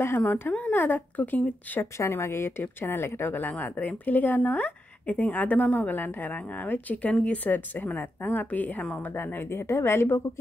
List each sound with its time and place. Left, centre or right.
0.2 s speech: left
2.0 s a woman's voice: left
3.4 s speech: left
9.1 s a woman's voice: left